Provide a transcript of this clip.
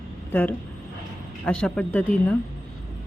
तर अशा पद्धतीनं.